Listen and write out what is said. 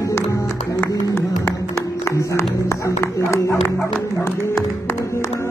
Debajo del mar, sin saber si te dejo o me dejo llevar.